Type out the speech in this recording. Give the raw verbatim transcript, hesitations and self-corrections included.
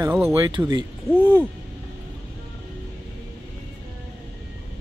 And all the way to the woo.